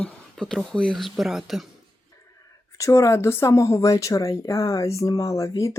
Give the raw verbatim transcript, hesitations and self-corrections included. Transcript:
Потроху їх збирати. Вчора до самого вечора я знімала відео.